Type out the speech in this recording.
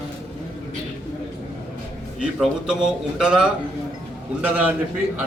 ఈ ప్రభుత్వము ఉంటుందా ఉండదా అని చెప్పి.